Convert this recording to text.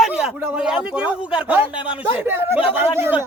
মিয়া, এলি কি উপকার করেন নাই মানুষের? মিয়া, বালা।